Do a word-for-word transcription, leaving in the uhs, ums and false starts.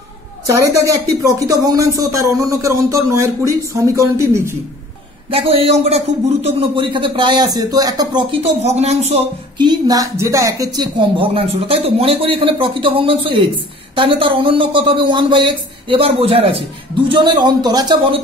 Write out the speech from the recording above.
চারের দাগে একটি প্রকৃত ভগ্নাংশ ও তার অনন্যকের অন্তর নয়ের কুড়ি, সমীকরণটি লিখি। দেখো এই অঙ্কটা খুব গুরুত্বপূর্ণ, পরীক্ষাতে প্রায় আসে। তো একটা প্রকৃত ভগ্নাংশ কি না যেটা একের চেয়ে কম ভগ্নাংশটা, তাই তো? মনে করি এখানে প্রকৃত ভগ্নাংশ এক্স, তাহলে তার অনন্য কত হবে? One by x. এবার বোঝার আছে দুজনের অন্তর। আচ্ছা বলো।